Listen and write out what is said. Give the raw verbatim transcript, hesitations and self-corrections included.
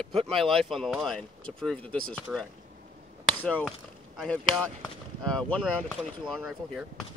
Put my life on the line to prove that this is correct. So I have got uh, one round of twenty-two long rifle here.